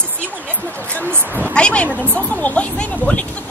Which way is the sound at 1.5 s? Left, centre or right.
Left.